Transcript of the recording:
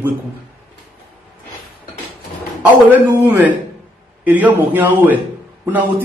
Weku. Ọ wẹ vbene u ru mwẹ, erriọ ọmọ khian ruẹ, una go